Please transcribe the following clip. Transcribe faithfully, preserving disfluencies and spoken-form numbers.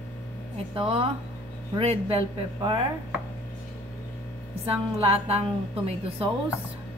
Ito, red bell pepper. Isang latang tomato sauce.